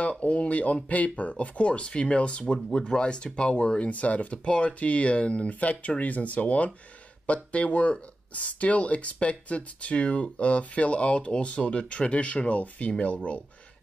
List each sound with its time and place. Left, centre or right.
0.0 s speech: left